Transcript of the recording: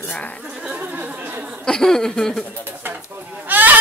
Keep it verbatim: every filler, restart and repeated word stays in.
Right.